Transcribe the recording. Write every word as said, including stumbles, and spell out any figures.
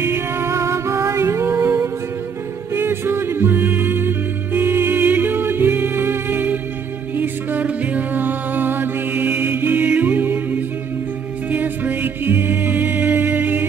Я боюсь и судьбы, и людей, и скорбями делюсь с тесной кельей.